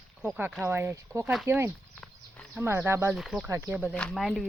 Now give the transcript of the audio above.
ખોખા ખાવા આવ્યા છે. ખોખા કહેવાય ને અમારે તો આ બાજુ ખોખા કહે બધા. માંડવી.